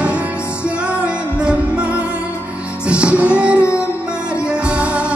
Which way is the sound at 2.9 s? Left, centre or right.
Centre.